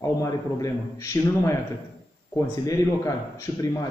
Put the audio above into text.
Au mare problemă. Și nu numai atât. Consilierii locali și primarii.